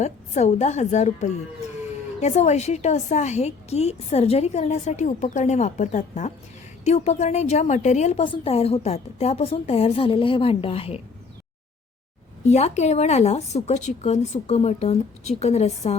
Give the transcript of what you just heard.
14,000 रुपये. याचं वैशिष्ट्य असं आहे की सर्जरी करण्यासाठी उपकरणे वापरतात ना, ती उपकरणे ज्या मटेरियलपासून तयार होतात त्यापासून तयार झालेलं हे भांडं आहे. या केळवणाला सुकं चिकन, सुकं मटण, चिकन रस्सा.